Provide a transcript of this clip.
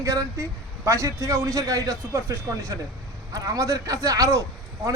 Guarantee. 22-এর থেকে 19-এর গাড়িটা super fresh কন্ডিশনের। আর আমাদের কাছে আরও অনেক।